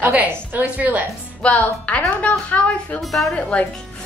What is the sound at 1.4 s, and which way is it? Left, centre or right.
Speech, centre.